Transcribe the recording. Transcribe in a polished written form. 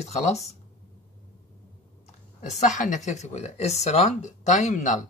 خلاص، الصح انك تكتب كده srand time null.